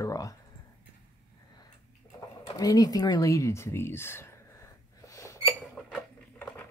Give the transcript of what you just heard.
Anything related to these.